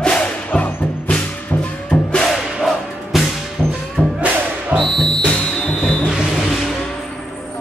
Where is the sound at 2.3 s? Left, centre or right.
Centre.